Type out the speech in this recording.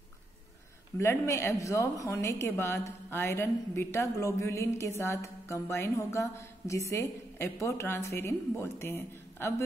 Blood में absorb होने के बाद iron beta globulin के साथ कंबाइन होगा, जिसे एपोट्रांसफेरिन बोलते हैं। अब